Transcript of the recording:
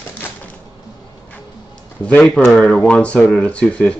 Vapor to Juan Soto to 250.